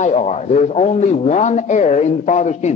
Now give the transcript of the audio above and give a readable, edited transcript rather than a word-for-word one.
There's only one heir in the Father's kingdom.